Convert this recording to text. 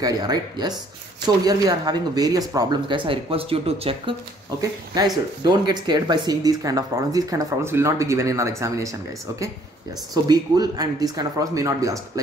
idea, right? Yes. So here we are having various problems, guys. I request you to check. Okay, guys, don't get scared by seeing these kind of problems. These kind of problems will not be given in our examination, guys. Okay, yes. So be cool, and these kind of problems may not be asked.